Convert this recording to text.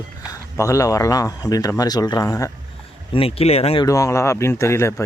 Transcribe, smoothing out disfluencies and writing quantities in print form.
பகலில் வரலாம் அப்படின்ற மாதிரி சொல்கிறாங்க. இன்னைக்கு கீழே இறங்க விடுவாங்களா அப்படின்னு தெரியல. இப்போ.